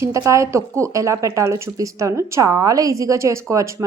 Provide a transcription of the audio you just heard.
చింతకాయ తొక్కు ఎలా పెట్టాలో చూపిస్తాను. చాలా ఈజీగా చేసుకోవచ్చు.